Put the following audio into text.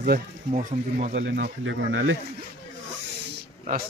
मौसम चाहिँ मजाले नखुलेको हुनाले लास्ट।